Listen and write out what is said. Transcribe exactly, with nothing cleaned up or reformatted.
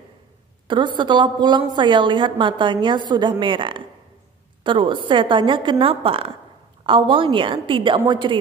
Terus setelah pulang saya lihat matanya sudah merah. Terus saya tanya kenapa. Awalnya tidak mau cerita.